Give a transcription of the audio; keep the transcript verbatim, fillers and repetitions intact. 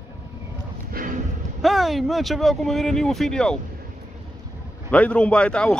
Hey mensen, welkom bij weer een nieuwe video. Wederom bij het oude.